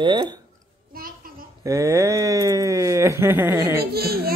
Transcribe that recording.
ए।